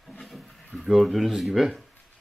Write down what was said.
Gördüğünüz gibi.